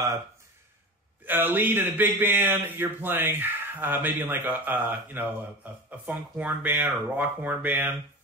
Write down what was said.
Lead in a big band. You're playing maybe in like a funk horn band or a rock horn band.